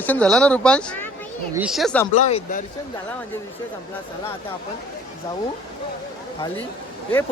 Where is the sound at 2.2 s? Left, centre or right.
Left.